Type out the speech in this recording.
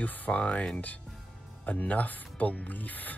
You find enough belief.